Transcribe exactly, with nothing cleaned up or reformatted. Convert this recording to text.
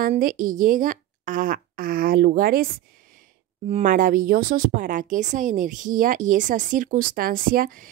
Y llega a, a lugares maravillosos para que esa energía y esa circunstancia.